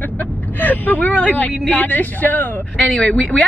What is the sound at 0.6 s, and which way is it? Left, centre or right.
Speech, left.